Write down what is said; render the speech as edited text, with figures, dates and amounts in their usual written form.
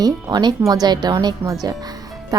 অনেক মজা, এটা অনেক মজা।